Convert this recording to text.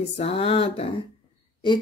Risada.